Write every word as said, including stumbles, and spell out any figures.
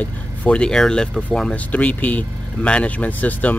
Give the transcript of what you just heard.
For the Airlift Performance three P management system.